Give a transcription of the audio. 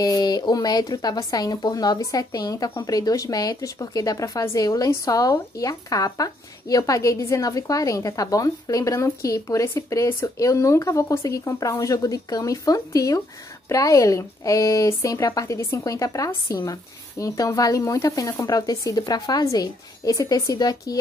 O metro tava saindo por R$ 9,70, comprei 2 metros porque dá pra fazer o lençol e a capa. E eu paguei R$ 19,40, tá bom? Lembrando que por esse preço eu nunca vou conseguir comprar um jogo de cama infantil pra ele. É sempre a partir de 50 pra cima. Então, vale muito a pena comprar o tecido pra fazer. Esse tecido aqui